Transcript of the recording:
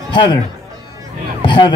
Heather. Heather.